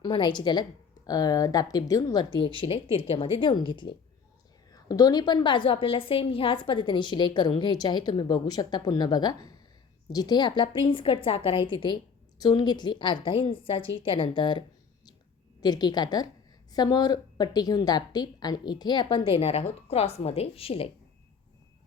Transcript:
म्हणायची त्याला दापटीप देऊन वरती एक शिलाई तिरक्यामध्ये देऊन घेतली. दोन्ही पण बाजू आपल्याला सेम ह्याच पद्धतीने शिलाई करून घ्यायची आहे. तुम्ही बघू शकता, पुन्हा बघा, जिथे आपला प्रिन्स कटचा आकार आहे तिथे चून घेतली अर्धा इंचाची, त्यानंतर तिरकी कातर, समोर पट्टी घेऊन दापटीप आणि इथे आपण देणार आहोत क्रॉसमध्ये शिलाई.